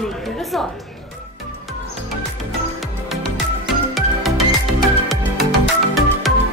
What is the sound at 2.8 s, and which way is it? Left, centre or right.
Music, centre.